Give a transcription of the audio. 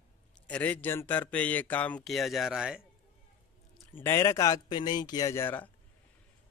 रेत जंतर पे ये काम किया जा रहा है, डायरेक्ट आग पे नहीं किया जा रहा।